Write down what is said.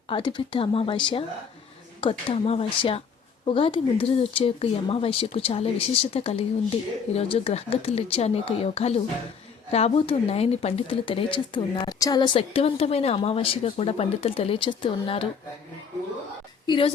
అతిపెద్ద అమావాస్య, కొత్త అమావాస్య. ఉగాది ముందు రోజు వచ్చే యొక్క ఈ అమావాస్యకు చాలా విశేషత కలిగి ఉంది. ఈరోజు గ్రహగతులు ఇచ్చే అనేక యోగాలు రాబోతున్నాయని పండితులు తెలియజేస్తూ ఉన్నారు. చాలా శక్తివంతమైన అమావాస్యగా కూడా పండితులు తెలియజేస్తూ ఉన్నారు. ఈరోజు.